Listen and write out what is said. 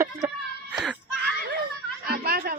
આ પાછા.